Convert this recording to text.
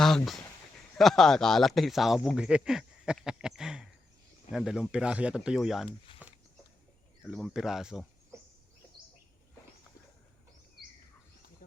Kalat eh, sabog eh. Yan, dalawang piraso yata tuyo yan. Dalawang piraso.